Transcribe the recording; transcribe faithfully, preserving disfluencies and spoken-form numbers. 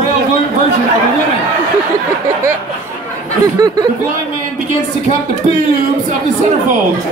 Male version of a woman. The blind man begins to cut the boobs of the centerfold.